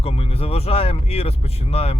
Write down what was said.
Ми не заважаємо і розпочинаємо.